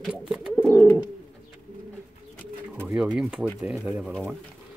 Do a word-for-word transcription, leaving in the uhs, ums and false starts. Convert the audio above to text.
Cogió bien fuerte, ¿eh? Esa paloma.